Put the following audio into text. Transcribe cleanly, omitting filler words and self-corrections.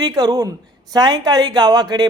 करून सायंकाळी गावाकडे.